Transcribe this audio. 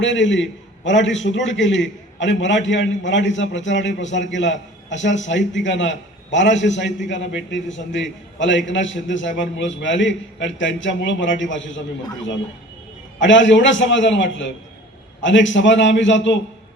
पुढे नेली, मराठी सुदृढ केली आणि मराठी आणि मराठीचा प्रचार आणि प्रसार केला. अशा साहित्यिकांना, 1200 साहित्यिकांना भेटण्याची संधी मला एकनाथ शिंदे साहेबांमुळेच मिळाली, कारण त्यांच्यामुळं मराठी भाषेचा मी मंत्री झालो. आणि आज एवढं समाधान वाटलं. अनेक सभांना आम्ही जातो.